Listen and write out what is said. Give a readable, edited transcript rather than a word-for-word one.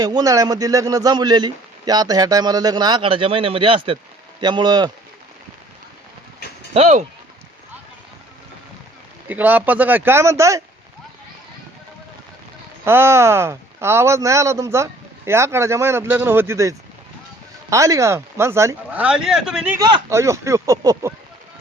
उन्हाळ्यामध्ये लग्न जमवलेली ते आता ह्या टायमाला लग्न आखाडाच्या महिन्यामध्ये असतात, त्यामुळं हो. तिकडं आप्पाचं काय काय म्हणताय? हा, आवाज नाही आला तुमचा. या आखाडाच्या महिन्यात लग्न होती तेच. आली का माणसं आली? आली आहे, तुम्ही निघा. अयो अयो.